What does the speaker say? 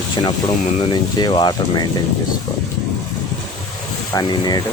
వచ్చినప్పుడు ముందు నుంచే వాటర్ మెయింటైన్ చేసుకోవాలి. కానీ నేడు.